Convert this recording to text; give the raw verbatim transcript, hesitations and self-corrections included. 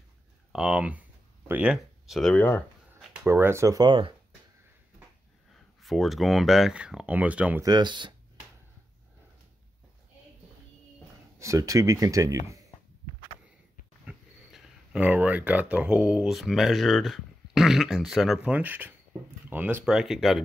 Um, but yeah, so there we are. Where we're at so far. Ford's going back, almost done with this. So to be continued. All right, got the holes measured and center punched. On this bracket, got to